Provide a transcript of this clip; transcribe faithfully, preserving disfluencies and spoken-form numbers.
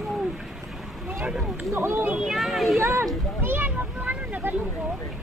Ito, oh. Ayan. Ayan, wag mo ano, nagalo ko.